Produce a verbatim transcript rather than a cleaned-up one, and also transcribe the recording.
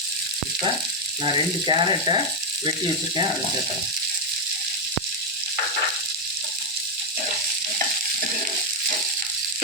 இப்போ நான் ரெண்டு கேரட்டை வெட்டி வச்சுருக்கேன், அதை சேர்த்துறேன்.